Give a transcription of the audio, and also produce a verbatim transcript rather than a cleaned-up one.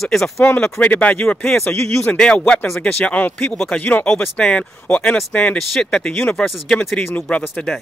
Is a formula created by Europeans, so you're using their weapons against your own people because you don't overstand or understand the shit that the universe is giving to these new brothers today.